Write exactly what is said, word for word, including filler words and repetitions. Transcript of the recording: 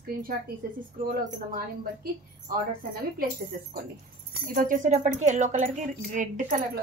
Screen shot తీసేసి scroll అవుతున్న మా నెంబర్కి ఆర్డర్స్ అనేవి ప్లేస్ చేసేసుకోండి. ఇది వచ్చేసేటప్పటికి ఎల్లో కలర్కి రెడ్ కలర్లో.